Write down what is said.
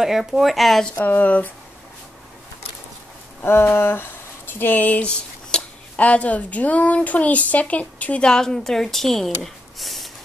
Airport as of June 22nd, 2013.